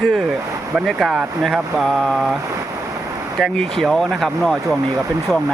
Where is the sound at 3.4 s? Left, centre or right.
Centre.